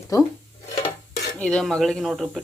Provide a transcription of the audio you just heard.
ಆಯಿತು. ಇದು ಮಗಳಿಗೆ ನೋಡ್ರಿ ಉಪ್ಪಿಟ್ಟು.